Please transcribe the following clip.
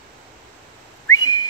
(no speech)